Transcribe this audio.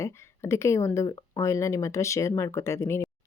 ಅದಕ್ಕೆ ಈ ಒಂದು ಆಯಿಲ್ನ ನಿಮ್ಮ ಹತ್ರ ಶೇರ್ ಮಾಡ್ಕೋತಾ ಇದ್ದೀನಿ.